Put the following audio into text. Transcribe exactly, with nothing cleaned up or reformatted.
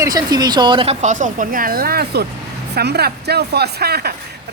Edition ที วี Show นะครับ ขอส่งผลงานล่าสุดสำหรับเจ้า Forza.